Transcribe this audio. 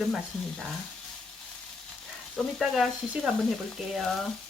이런 맛입니다. 좀 이따가 시식 한번 해볼게요.